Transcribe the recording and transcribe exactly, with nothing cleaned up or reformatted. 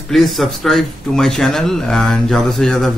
Please subscribe to my channel and ज़्यादा से ज़्यादा।